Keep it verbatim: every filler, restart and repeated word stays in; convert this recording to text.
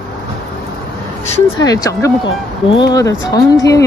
生菜长这么高，我的苍天！